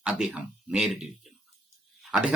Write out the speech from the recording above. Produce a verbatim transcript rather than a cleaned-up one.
അദ്ദേഹം നേരിട്ടിരിക്കുന്നത്. അദ്ദേഹം.